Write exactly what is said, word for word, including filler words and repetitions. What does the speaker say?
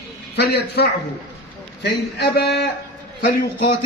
فليدفعه، فإن أبى فليقاتل.